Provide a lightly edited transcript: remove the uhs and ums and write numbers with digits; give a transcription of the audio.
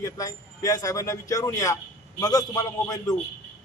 घेतलाय, PI साहेबांना विचारून या, मगच तुम्हाला मोबाईल देऊ.